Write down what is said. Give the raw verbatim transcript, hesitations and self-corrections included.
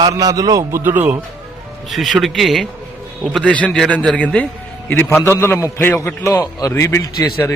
సారనాథ్లో బుద్ధుడు శిష్యుడికి ఉపదేశం చేయడం జరిగింది. ఇది పంతొమ్మిది వందల ముప్పై ఒకటిలో రీబిల్డ్ చేశారు.